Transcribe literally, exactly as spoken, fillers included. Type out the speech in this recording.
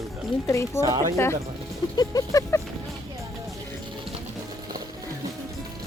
ഇനി three fourth ഇട്ടാ.